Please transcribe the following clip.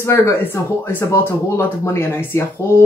Virgo, it's about a whole lot of money, and I see a whole